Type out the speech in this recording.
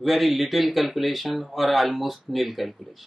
Very little calculation or almost nil calculation.